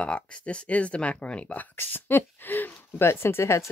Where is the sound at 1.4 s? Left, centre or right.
Left.